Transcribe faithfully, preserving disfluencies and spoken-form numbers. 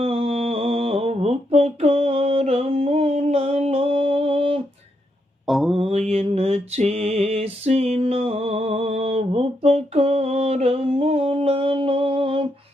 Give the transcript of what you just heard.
ఉపకారములలో, ఆయన చేసిన ఉపకారములలో.